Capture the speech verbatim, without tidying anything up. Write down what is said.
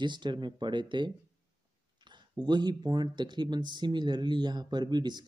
Register में पढ़े थे, वही पॉइंट तकरीबन सिमिलरली यहाँ पर भी डिस्कस।